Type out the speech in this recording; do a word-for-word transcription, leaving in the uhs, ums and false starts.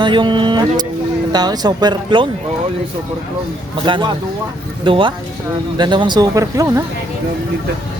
Yung tawag, super clone. Oo, yung super clone. Magkano? Duwa, duwa. Duwa? Dalawang super clone, ha? Yung